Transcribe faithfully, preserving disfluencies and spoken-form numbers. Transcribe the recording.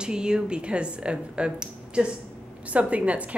To you because of, of just something that's